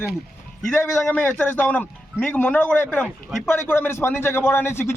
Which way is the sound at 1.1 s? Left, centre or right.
Left.